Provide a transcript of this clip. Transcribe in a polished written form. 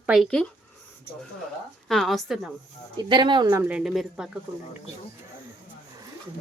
పైకి వస్తున్నాము, ఇద్దరమే ఉన్నాంలేండి, మీరు పక్కకు ఉండండి.